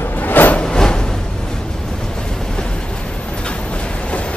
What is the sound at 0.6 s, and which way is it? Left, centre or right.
Music, centre.